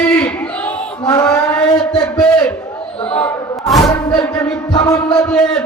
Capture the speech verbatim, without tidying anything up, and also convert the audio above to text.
নারায়ে তাকবীর। আলেমদেরকে মিথ্যা মামলা দিয়ে।